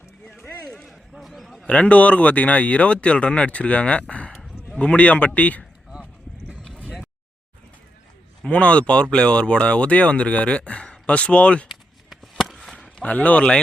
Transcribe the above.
2 ஓவருக்கு பார்த்தீங்கன்னா 27 ரன் அடிச்சிருக்காங்க கும்மிடியாம்பட்டி. மூணாவது power play over போட உதயா வந்திருக்காரு. ஃபர்ஸ்ட் பால் நல்ல ஒரு லைன்.